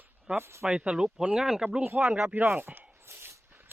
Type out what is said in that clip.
ครับไปสรุปผลงานกับลุงพรครับพี่น้อง